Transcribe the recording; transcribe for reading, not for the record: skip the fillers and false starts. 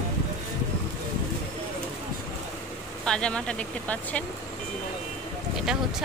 পাজামাটা দেখতে পাচ্ছেন, এটা হচ্ছে।